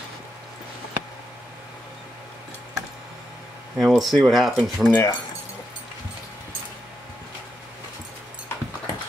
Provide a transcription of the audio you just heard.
And we'll see what happens from there.